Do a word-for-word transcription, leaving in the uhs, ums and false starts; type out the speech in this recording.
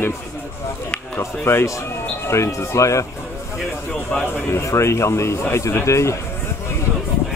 Across the face, straight into the player. Free on the edge of the D.